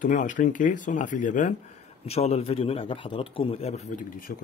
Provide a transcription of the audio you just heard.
620 K صنع في اليابان. ان شاء الله الفيديو نول إعجاب حضراتكم ونتقابل في فيديو جديد. شكرا.